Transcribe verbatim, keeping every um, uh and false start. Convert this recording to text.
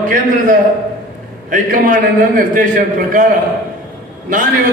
ಕೇಂದ್ರದ ಹೈಕಮಾಂಡಿನ ನಿರ್ದೇಶನದ ಪ್ರಕಾರ ನಾನಿವತ್ತು.